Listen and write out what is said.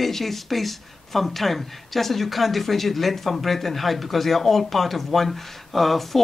Space from time, just as you can't differentiate length from breadth and height because they are all part of one form.